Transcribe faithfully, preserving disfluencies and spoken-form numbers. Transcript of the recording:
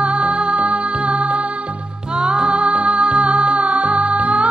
आ।